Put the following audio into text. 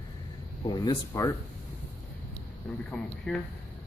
Pulling this apart, and we come over here.